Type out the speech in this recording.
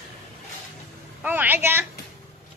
Con ngoại kìa.